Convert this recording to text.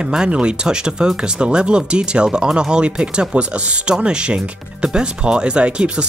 Manually touch to focus, the level of detail the Arnehall picked up was astonishing. The best part is that it keeps the